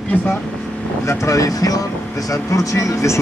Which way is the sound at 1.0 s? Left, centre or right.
Left.